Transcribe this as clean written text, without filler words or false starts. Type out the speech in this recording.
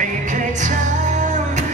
ไม่เคยถาม